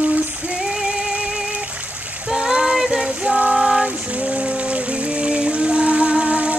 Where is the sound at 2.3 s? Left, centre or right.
Centre.